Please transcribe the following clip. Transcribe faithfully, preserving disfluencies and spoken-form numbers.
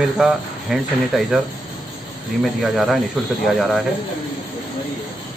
का hand sanitiser free में दिया जा रहा है, निःशुल्क दिया जा रहा है।